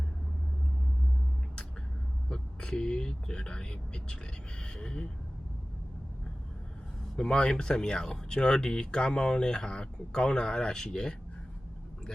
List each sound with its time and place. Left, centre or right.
2.3 s speech: centre
7.2 s speech: centre